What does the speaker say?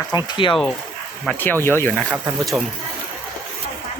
นักท่องเที่ยวมาเที่ยวเยอะอยู่นะครับท่านผู้ชม